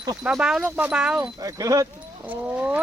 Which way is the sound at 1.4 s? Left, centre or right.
Right.